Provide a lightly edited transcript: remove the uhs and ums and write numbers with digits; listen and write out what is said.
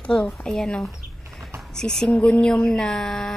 Ito, ayan o. Si Syngonium na.